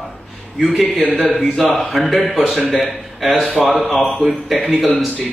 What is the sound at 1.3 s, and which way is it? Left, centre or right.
Speech, centre.